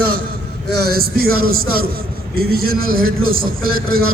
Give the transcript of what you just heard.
SP గారు వస్తారు, divisional హెడ్లు sub collector గారు.